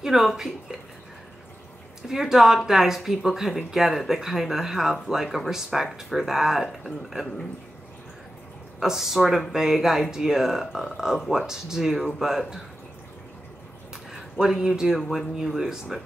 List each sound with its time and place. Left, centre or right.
0.0 s speech: centre
2.0 s speech: centre
8.7 s speech: centre
14.5 s speech: centre